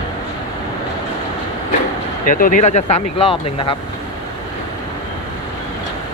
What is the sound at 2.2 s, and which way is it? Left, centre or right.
Speech, left.